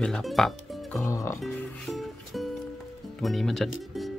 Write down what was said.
เวลาปรับก็ ตัวนี้มันจะ